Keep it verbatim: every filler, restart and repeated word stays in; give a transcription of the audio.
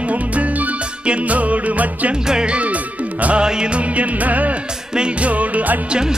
உண்டு என்னோடு மச்சங்கள், ஆயினும் என்ன நெஞ்சோடு அச்சங்கள்.